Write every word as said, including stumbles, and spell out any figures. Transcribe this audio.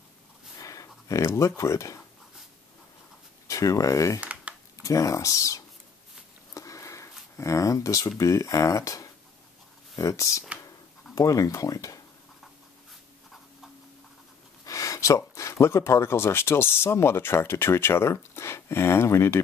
A liquid to a gas. And this would be at its boiling point. So, liquid particles are still somewhat attracted to each other, and we need to